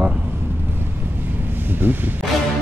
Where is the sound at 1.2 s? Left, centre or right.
Right.